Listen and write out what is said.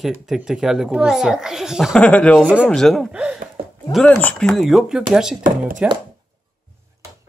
Tek tekerlek olursa. Öyle olur mu canım? Dur hadi şu pili. Yok yok, gerçekten yok ya.